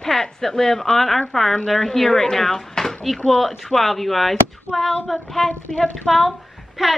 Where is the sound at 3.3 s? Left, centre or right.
Centre.